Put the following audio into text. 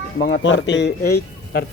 Mga 40. 38.